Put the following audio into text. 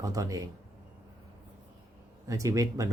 ของตนเอง ชีวิตมนุษย์